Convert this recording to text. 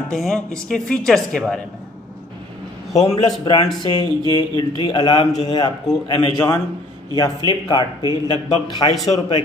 जानते हैं इसके फीचर्स के बारे में। होमलस ब्रांड से ये एंट्री अलार्म जो है आपको अमेजॉन या फ्लिपकार्ट पे लगभग 250 रुपये।